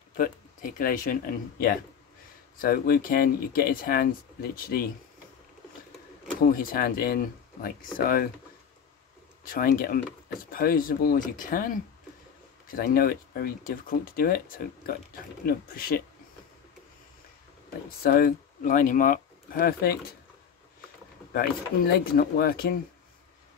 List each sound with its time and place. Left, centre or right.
0.2 s speech: left
6.4 s speech: left
9.5 s speech: left
15.4 s speech: left
18.0 s speech: left
21.3 s speech: left